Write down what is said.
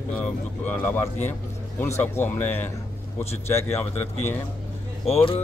जो लाभार्थी हैं उन सबको हमने कुछ चेक यहाँ वितरित किए हैं। और।